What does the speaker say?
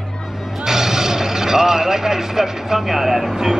Oh, I like how you stuck your tongue out at him, too.